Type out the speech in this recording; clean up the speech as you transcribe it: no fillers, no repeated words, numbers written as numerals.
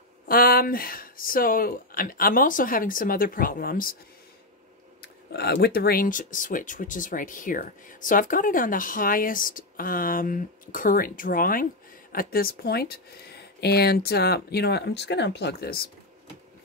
So I'm also having some other problems with the range switch, which is right here. So I've got it on the highest current drawing at this point. And, you know what, I'm just going to unplug this.